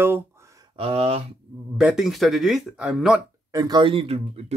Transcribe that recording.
Betting strategies. I'm not encouraging you to